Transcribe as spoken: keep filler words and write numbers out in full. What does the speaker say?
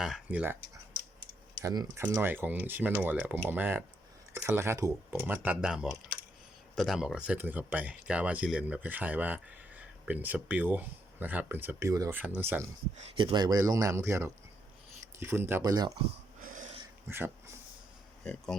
อ่ะนี่แหละ คันคันหน่อยของชิมาโน่แหละผมเอามา คันราคาถูกผมเอามาตัดด้ามออก ตัดด้ามออกแล้วใส่ตัวนี้เข้าไปกาว่าสิเล่นแบบคล้ายๆว่า เป็นสปิลนะครับ เป็นสปิลแต่ว่าคันมันสั่นเฮ็ดไว้ไว้ลงน้ำเทื่อดอก ขี้ฝุ่นจับไว้แล้ว นะครับ กล้อง